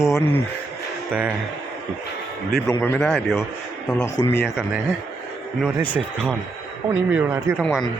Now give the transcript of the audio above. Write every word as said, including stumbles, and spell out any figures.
น แต่ รีบลงไปไม่ได้เดี๋ยวต้องรอคุณเมียก่อนนะ นวดให้เสร็จก่อนเพราะวันนี้มีเวลาเที่ยวทั้งวัน